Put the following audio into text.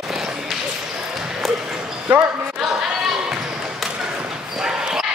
Dart, man.